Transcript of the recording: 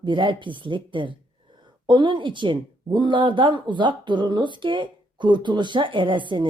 Birer pisliktir. Onun için bunlardan uzak durunuz ki kurtuluşa eresiniz.